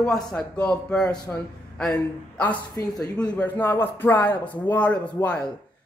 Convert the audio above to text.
Was a God person and asked things to the universe. No, I was pride, I was warrior, I was wild.